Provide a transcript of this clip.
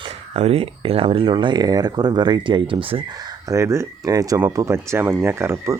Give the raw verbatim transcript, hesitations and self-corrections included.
അവർ അവരിലുള്ള ഏറെക്കുറെ variety items, അതായത് ചുമപ്പ്, പച്ച, മഞ്ഞ, കറുപ്പ്.